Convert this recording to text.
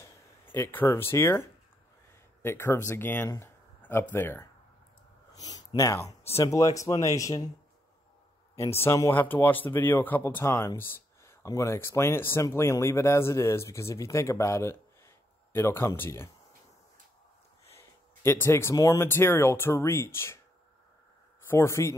It curves here. It curves again up there. Now, simple explanation, and some will have to watch the video a couple times. I'm going to explain it simply and leave it as it is, because if you think about it, it'll come to you. It takes more material to reach 4 feet.